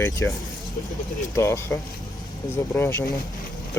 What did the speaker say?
Третя птаха зображена.